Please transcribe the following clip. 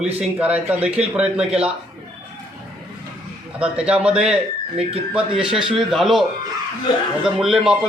Policing करायचा देखील प्रयत्न केला. आता त्याच्यामध्ये मी कितपत यशस्वी झालो याचं मूल्यमापन.